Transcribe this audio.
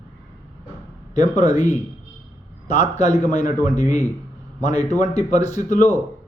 Temporary, తాత్కాలికమైనటువంటివి. మనం ఎటువంటి పరిస్థితుల్లో